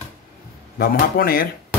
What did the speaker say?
Vamos a poner.